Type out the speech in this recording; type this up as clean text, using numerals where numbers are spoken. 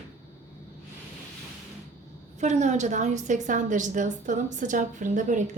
Fırını önceden 180 derecede ısıtalım. Sıcak fırında börekleri.